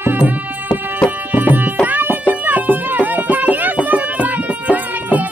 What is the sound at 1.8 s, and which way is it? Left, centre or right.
Music, right.